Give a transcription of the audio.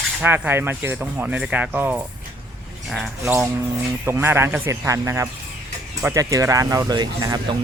ถ้าใครมาเจอตรงหอนาฬิกาก็ ลองตรงหน้าร้านเกษตรพันธ์นะครับ ก็จะเจอร้านเราเลยนะครับ ตรง